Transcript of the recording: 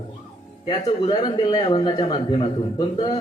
त्याचं उदाहरण दिलं आहे अभंगाच्या माध्यमातून. कोणतं?